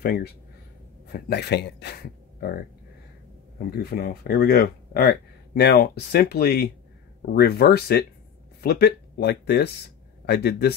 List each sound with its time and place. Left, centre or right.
0.0 s speech: left
3.7 s speech: left